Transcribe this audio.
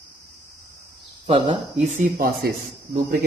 For the easy passes, lubricate.